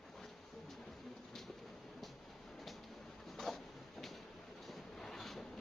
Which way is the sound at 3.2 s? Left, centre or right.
Centre.